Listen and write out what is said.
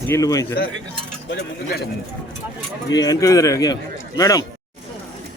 నీళ్ళు పోయించారు. వెనక మేడం.